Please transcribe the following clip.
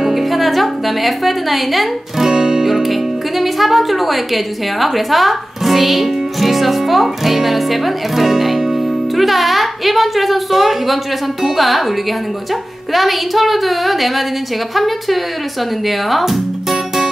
보기 편하죠? 그 다음에 F add 9은 이렇게 근음이 4번 줄로 가 있게 해주세요. 그래서 C, G sus4, A minor 7, F add 9. 둘 다 1번 줄에선 솔, 2번 줄에선 도가 울리게 하는 거죠. 그 다음에 interlude 네 마디는 제가 palm mute를 썼는데요.